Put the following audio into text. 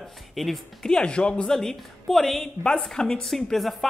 Ele cria jogos ali, porém, basicamente sua empresa